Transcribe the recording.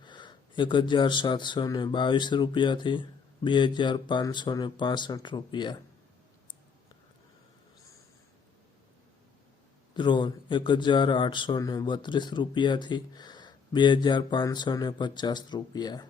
1722 રૂપિયાથી 2565 રૂપિયા. ધ્રોલ 1832 રૂપિયાથી 2550 રૂપિયા.